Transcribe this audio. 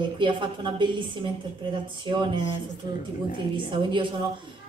Qui ha fatto una bellissima interpretazione sotto tutti i punti di vista, quindi io sono